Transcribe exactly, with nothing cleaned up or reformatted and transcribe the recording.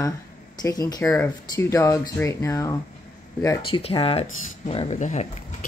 Uh, taking care of two dogs right now. We got two cats, wherever the heck.